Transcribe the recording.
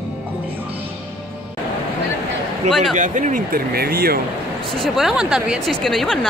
Pero bueno, porque hacen un intermedio. Si se puede aguantar bien, si es que no llevan nada.